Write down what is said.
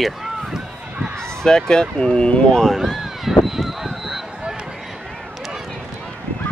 Here. 2nd and 1.